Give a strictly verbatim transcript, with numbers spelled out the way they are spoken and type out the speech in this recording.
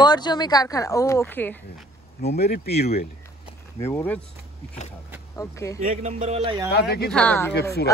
ბორჯომი კარხანა. ო, ოკეი. ნომერი პირველი. მეორეც იქით არის. ოკეი. एक नंबर वाला यहाँ। हाँ।